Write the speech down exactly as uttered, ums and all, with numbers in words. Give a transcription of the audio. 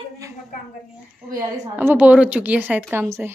बहुत काम कर लिया। वो अब वो बोर हो चुकी है शायद काम से।